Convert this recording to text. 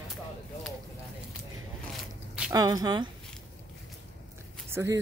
Uh-huh. So here's